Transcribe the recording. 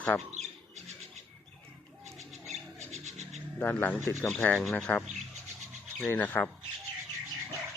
ครับ ด้านหลังติดกำแพงนะครับ นี่นะครับ